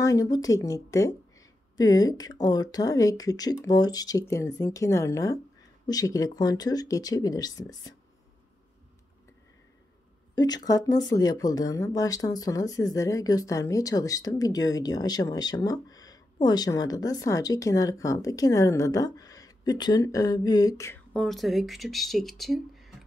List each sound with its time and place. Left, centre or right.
0.0 s speech: centre
10.3 s speech: centre